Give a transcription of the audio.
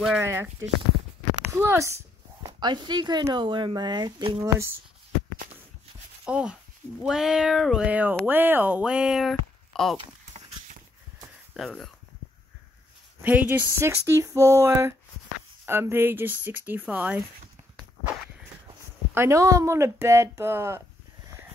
Where I acted. Plus, I think I know where my acting was. Oh, where? Oh, there we go. Pages 64 and pages 65. I know I'm on a bed, but